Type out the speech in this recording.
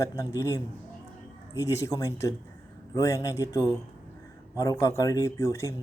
Ng dilim. EDC commented, Royang 92, Maruka Carlipio, Sim.